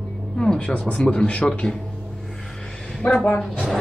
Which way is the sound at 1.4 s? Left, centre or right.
Centre.